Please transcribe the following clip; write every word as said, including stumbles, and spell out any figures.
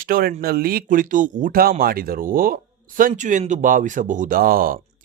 ರೆಸ್ಟೋರೆಂಟ್ನಲ್ಲಿ ಕುಳಿತು ಊಟ ಮಾಡಿದರೂ ಸಂಚು ಎಂದು ಭಾವಿಸಬಹುದಾ?